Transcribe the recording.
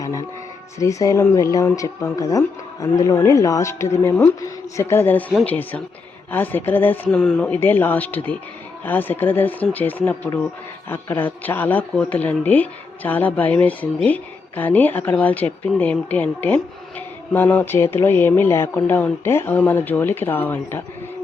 Channel. Srisailam వెళ్ళామని చెప్పాం కదా, అందులోని లాస్ట్ది మేము శిఖర దర్శనం చేసాం. ఆ శిఖర దర్శనంలో ఇదే లాస్ట్ది. ఆ శిఖర దర్శనం చేసినప్పుడు అక్కడ చాలా కోతులండి, చాలా భయం వేసింది. కానీ అక్కడ వాళ్ళు చెప్పింది ఏమిటి అంటే, మనం చేతిలో ఏమీ లేకుండా ఉంటే అవి మన జోలికి రావంట.